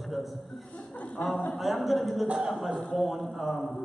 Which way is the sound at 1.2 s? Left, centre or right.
Left.